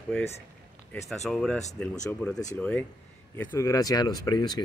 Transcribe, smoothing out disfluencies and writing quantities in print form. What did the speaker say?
Pues estas obras del Museo Porote Siloé, y esto es gracias a los premios que